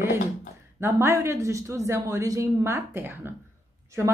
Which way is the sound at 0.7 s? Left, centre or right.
Right.